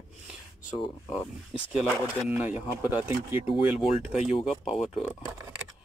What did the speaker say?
सो इसके अलावा then यहाँ पर I think ये 12 वोल्ट का ही होगा पावर।